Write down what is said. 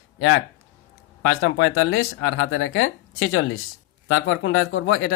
1, 5 নং 45 আর হাতে রেখে 46। তারপর কোনটা করবো? এটা।